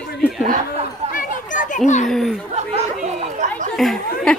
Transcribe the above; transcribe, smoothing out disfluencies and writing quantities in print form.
So pretty.